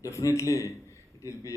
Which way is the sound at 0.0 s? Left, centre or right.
Left.